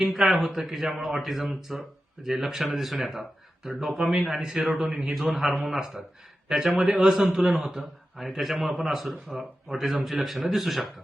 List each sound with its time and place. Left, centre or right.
0.0 s a man's voice: centre
4.9 s a man's voice: centre
5.3 s a man's voice: centre